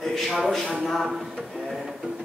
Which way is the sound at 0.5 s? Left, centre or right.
Centre.